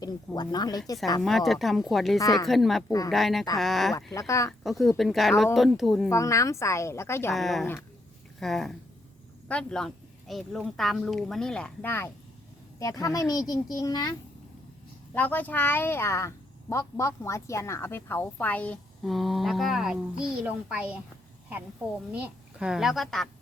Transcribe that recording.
เป็นขวดเนาะแล้วจะตัด สามารถจะ ออก ทำขวดรีไซเคิลมาปลูกได้นะคะ ตัดขวดแล้วก็ ก็คือเป็นการลดต้นทุน ฟองน้ำใส่แล้วก็หย่อนลงเนี่ย ค่ะ ก็หลอนไอ้ลงตามรูมันนี่แหละได้ แต่ถ้าไม่มีจริง ๆ นะ เราก็ใช้บล็อกหัวเทียนอ่ะเอาไปเผาไฟ อ๋อ แล้วก็จี้ลงไปแผ่นโฟมนี้ ค่ะ แล้วก็ตัด